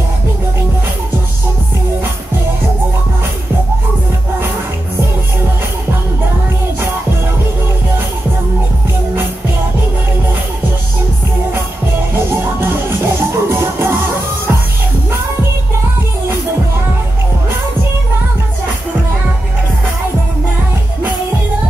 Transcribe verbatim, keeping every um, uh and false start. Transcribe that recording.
빙글빙글 조심스럽게 흔들어봐 흔들어봐. 슬슬 엉덩이를 좌우로 wiggle wiggle 더 느낌 있게 빙글빙글 조심스럽게 흔들어봐 흔들어봐. 뭘 기다리는 거야? 눈치만 봐 자꾸만. It's Friday night. 내일은.